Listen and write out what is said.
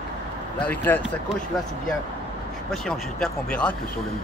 Là, avec la sacoche, là, c'est bien. Je suis pas sûr, j'espère qu'on verra que sur le.